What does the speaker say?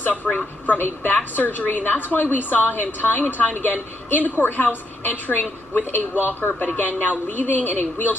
Suffering from a back surgery, and that's why we saw him time and time again in the courthouse entering with a walker, but again now leaving in a wheelchair.